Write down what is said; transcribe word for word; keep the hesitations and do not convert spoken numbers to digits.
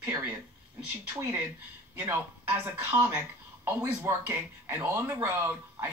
Period. And she tweeted, you know, as a comic, always working and on the road, I